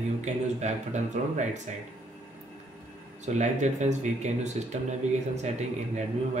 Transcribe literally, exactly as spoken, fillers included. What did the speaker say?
You can use back button from right side. So like that friends, we can use system navigation setting in Redmi mobile.